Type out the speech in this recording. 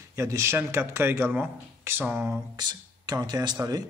Il y a des chaînes 4K également qui ont été installées.